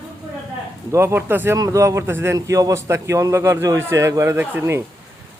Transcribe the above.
দোয়া পড়তাছি, দোয়া পড়তাছি। দেন কি অবস্থা, কি অন্ধকার যে হয়েছে একবারে দেখছেন নি?